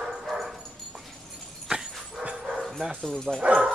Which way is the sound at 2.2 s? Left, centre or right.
Centre.